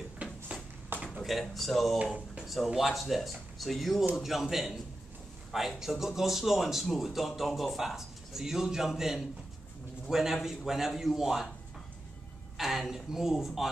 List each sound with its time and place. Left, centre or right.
0.2 s a sound: right
1.2 s speech: centre
12.5 s speech: centre